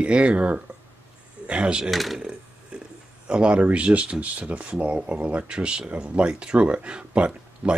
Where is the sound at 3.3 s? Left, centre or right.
Right.